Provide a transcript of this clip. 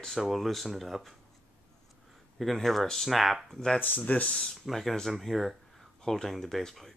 So we'll loosen it up. You're going to hear a snap. That's this mechanism here holding the base plate.